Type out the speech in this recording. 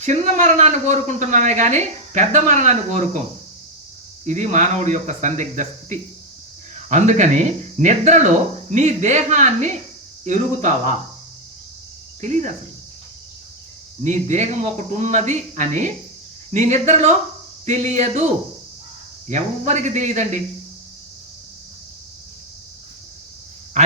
చిన్న మరణాన్ని కోరుకుంటున్నామే కానీ పెద్ద మరణాన్ని కోరుకోం. ఇది మానవుడి యొక్క సందిగ్ధ స్థితి. అందుకని నిద్రలో నీ దేహాన్ని ఎరుగుతావా? తెలియదు అసలు. నీ దేహం ఒకటి ఉన్నది అని నీ నిద్రలో తెలియదు, ఎవ్వరికి తెలియదండి.